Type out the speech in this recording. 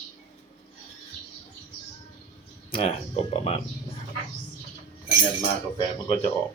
ก็ประมาณนะครับ ถ้าแน่นมากกาแฟมันก็จะออก